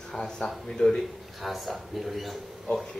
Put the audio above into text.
คาสะมิโดริ คาสะมิโดริครับ โอเค